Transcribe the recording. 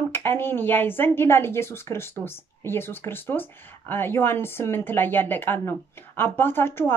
ቀኔን ያይ ዘንድ ይላል ኢየሱስ ክርስቶስ። ኢየሱስ ክርስቶስ ዮሐንስ 8 ላይ ያለ ቃል ነው። አባታችሁ